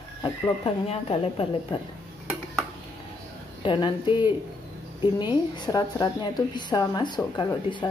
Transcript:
Lubangnya agak lebar-lebar. Dan nanti ini serat-seratnya itu bisa masuk kalau